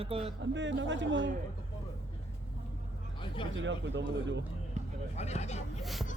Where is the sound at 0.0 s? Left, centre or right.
Right.